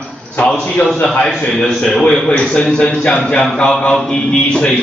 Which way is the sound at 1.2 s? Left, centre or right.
Centre.